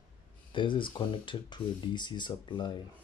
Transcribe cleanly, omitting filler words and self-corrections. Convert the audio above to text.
This is connected to a DC supply.